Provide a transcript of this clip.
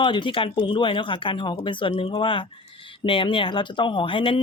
อยู่ที่การปรุงด้วยเนาะค่ะการห่อก็เป็นส่วนหนึ่งเพราะว่า แหนมเนี่ยเราจะต้องห่อให้แน่น